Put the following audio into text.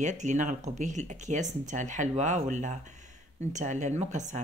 اللي نغلقوا به الأكياس نتاع الحلوى ولا نتاع المكسرات.